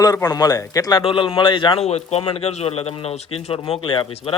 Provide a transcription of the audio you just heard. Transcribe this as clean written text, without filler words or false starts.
પણ મળે. કેટલા ડોલર મળે એ જાણવું હોય તો કોમેન્ટ કરજો, એટલે તમને હું સ્ક્રીનશોટ મોકલી આપીશ, બરાબર.